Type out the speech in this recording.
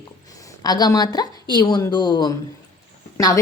ಆಗ ಮಾತ್ರ ಈ ಒಂದು.